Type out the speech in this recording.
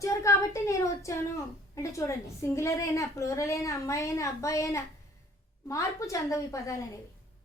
వచ్చారు కాబట్టి నేను వచ్చాను అంటే చూడండి, సింగులర్ అయినా ప్లూరల్ అయినా అమ్మాయి అయినా అబ్బాయి అయినా మార్పు చెందవు ఈ పదాలు అనేవి.